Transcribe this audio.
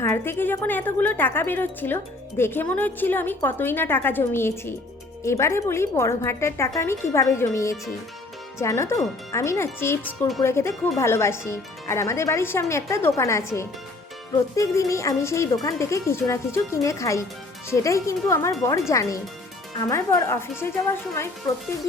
ভাঁড় থেকে যখন এতগুলো টাকা বেরোচ্ছিল, দেখে মনে হচ্ছিল আমি কতই না টাকা জমিয়েছি। এবারে বলি বড় ভাঁড়টার টাকা আমি কিভাবে জমিয়েছি। জানো তো, আমি না চিপস কুরকুরে খেতে খুব ভালোবাসি, আর আমাদের বাড়ির সামনে একটা দোকান আছে। প্রত্যেক দিনই আমি সেই দোকান থেকে কিছু না কিছু কিনে খাই, সেটাই কিন্তু আমার বর জানে। আমার বর অফিসে যাওয়ার সময় প্রত্যেক দিন।